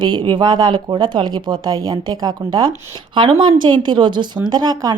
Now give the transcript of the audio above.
వివాదాలు కూడా తొలగిపోతాయి. అంతేకాకుండా హనుమాన్ జయంతి రోజు సుందరాకాండ.